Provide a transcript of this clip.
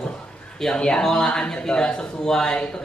Yang pengolahannya tidak sesuai itu.